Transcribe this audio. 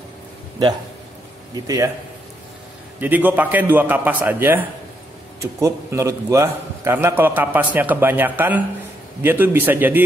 Dah, gitu ya. Jadi gue pakai 2 kapas aja cukup menurut gue, karena kalau kapasnya kebanyakan dia tuh bisa jadi